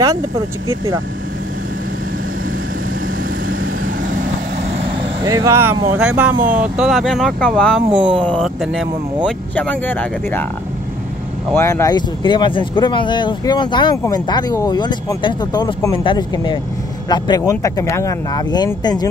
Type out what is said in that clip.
Grande pero chiquito, mira. Ahí vamos, ahí vamos, todavía no acabamos. Tenemos mucha manguera que tirar. Bueno, ahí suscríbanse, suscríbanse, suscríbanse, hagan comentarios. Yo les contesto todos los comentarios las preguntas que me hagan. Aviéntense.